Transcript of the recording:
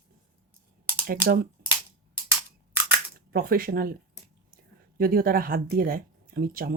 একদম প্রফেশনাল, যদিও তারা হাত দিয়ে দেয়, আমি চামচ।